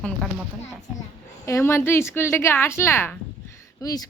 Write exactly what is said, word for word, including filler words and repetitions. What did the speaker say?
এখনকার মতন। এর মধ্যে স্কুল থেকে আসলা তুমি?